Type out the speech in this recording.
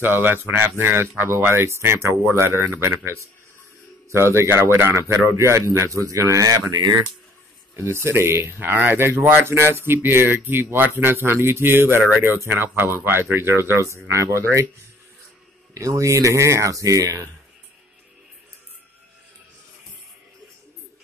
So that's what happened there. That's probably why they stamped a war letter in the benefits. So they got to wait on a federal judge, and that's what's going to happen here in the city. All right, thanks for watching us. Keep watching us on YouTube at our radio channel, 515-300-6943. And we in the house here.